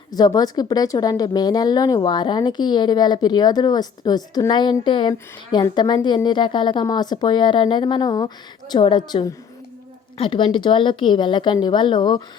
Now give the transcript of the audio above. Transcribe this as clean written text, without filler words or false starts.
సపోజ్కి ఇప్పుడే చూడండి, మే నెలలోని వారానికి 7,000 ఫిర్యాదులు వస్తున్నాయంటే ఎంతమంది ఎన్ని రకాలుగా మోసపోయారు అనేది మనం చూడొచ్చు. అటువంటి జోళ్ళకి వెళ్ళకండి. వాళ్ళు.